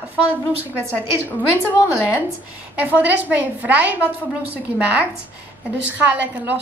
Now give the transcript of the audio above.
Van het bloemschikwedstrijd is Winter Wonderland. En voor de rest ben je vrij wat voor bloemstuk je maakt. En dus ga lekker los.